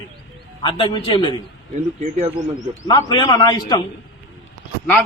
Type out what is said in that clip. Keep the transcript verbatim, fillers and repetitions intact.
అంతకు మించి ఏం లేదు. ఎందుకు కేటీఆర్ బొమ్మ ఎందుకు? నా ప్రేమ, నా ఇష్టం. నాకు.